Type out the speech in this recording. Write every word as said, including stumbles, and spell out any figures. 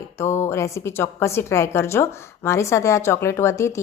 તો રેસીપી ચોક્કસથી ટ્રાય કરજો. મારી સાથે આ ચોકલેટ વધી હતી.